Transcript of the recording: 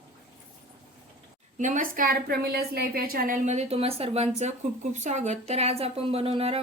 नमस्कार, प्रमिला's लाईफ या चॅनलमध्ये तुम्हा सर्वांचं खूप खूप स्वागत. तर आज आपण बनवणार